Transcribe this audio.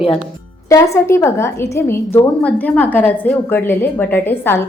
त्यासाठी बघा, इथे मी 2 मध्यम आकाराचे उकडलेले बटाटे साल